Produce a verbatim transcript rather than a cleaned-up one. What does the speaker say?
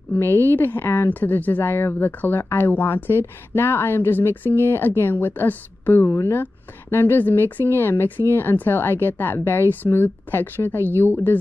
made and to the desire of the color I wanted. Now I am just mixing it again with a spoon, and I'm just mixing it and mixing it until I get that very smooth texture that you desire.